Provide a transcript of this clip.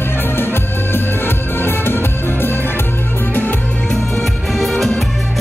(no speech)